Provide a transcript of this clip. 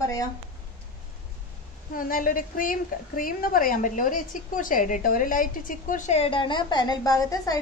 പറയാ, നല്ലൊരു ക്രീം എന്ന് പറയാൻ പറ്റില്ല, ഒരു ചിക്കു ഷെയ്ഡ് കേട്ടോ. ഒരു ലൈറ്റ് ചിക്കു ഷെയ്ഡാണ് പാനൽ ഭാഗത്ത്. സൈഡ്.